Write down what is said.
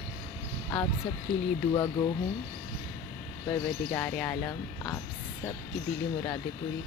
आप सब के लिए दुआ गो हूँ। परवरदिगार आलम आप सब की दिली मुरादें पूरी।